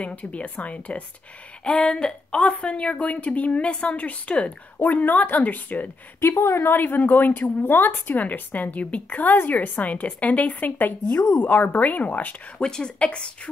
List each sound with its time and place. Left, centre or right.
0.0 s a woman's voice: left
6.2 s speech: left
12.5 s a woman's voice: centre